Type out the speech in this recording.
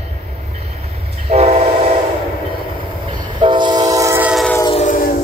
(no speech)